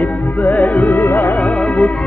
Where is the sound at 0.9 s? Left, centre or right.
Left.